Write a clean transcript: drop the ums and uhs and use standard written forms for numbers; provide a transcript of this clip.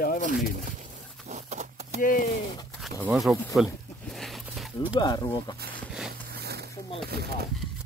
Aivan niin. Jee! Aivan soppeli. Hyvä ruoka. Kummallekin.